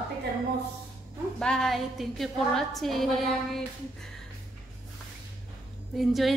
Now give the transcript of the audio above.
Bye. Thank you for watching. Enjoy.